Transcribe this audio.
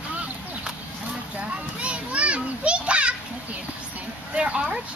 I wonder if Jack Peacock. That'd be interesting. There are.